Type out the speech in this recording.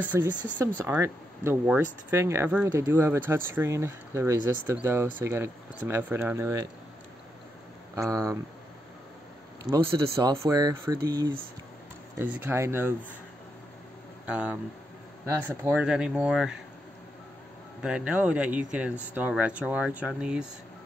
Honestly, these systems aren't the worst thing ever. They do have a touchscreen. They're resistive though, so you gotta put some effort onto it. Most of the software for these is kind of not supported anymore. But I know that you can install RetroArch on these.